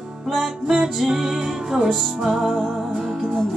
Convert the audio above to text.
Black magic or a spark in the